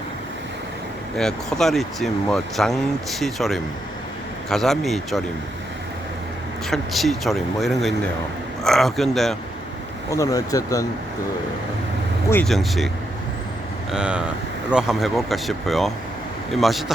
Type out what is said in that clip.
예, 코다리찜, 뭐 장치조림, 가자미조림, 칼치조림 뭐 이런 거 있네요. 근데 오늘은 어쨌든 그 구이정식 로 한번 해볼까 싶어요. 이 맛있다.